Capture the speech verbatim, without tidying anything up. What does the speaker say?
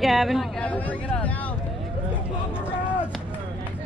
Gavin. Bring it up.